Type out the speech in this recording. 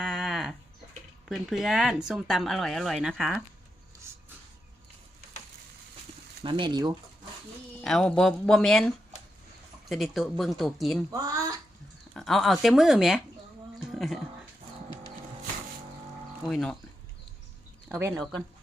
เพื่อนๆ ส้มตำอร่อยอร่อยนะคะ มาแม่หลิว เอาบ่แม่น จะได้โตเบิ่งโตกิน บ่ เอาแต่มือแหม โอ้ยเนาะ เอาแว่นออกก่อน